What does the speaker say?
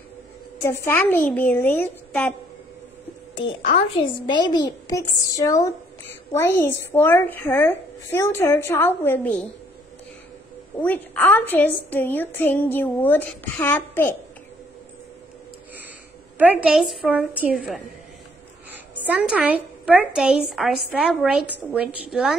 The family believes that the objects baby picks show what his or her future child will be. Which objects do you think you would have picked? Birthdays for children. Sometimes birthdays are celebrated with lunch.